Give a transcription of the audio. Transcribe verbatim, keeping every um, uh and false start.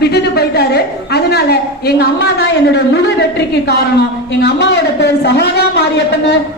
விட்டுட்டு போயிட்டாரு. அதனால எங்க அம்மா தான் என்னோட முழு வெற்றிக்கு காரணம். எங்க அம்மாவோட பேர் சகோதா மாரியப்பன்.